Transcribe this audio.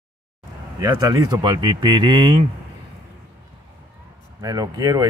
Ya está listo para el pipirín. Me lo quiero.